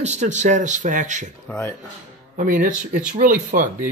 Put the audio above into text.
Instant satisfaction. Right. I mean, it's really fun.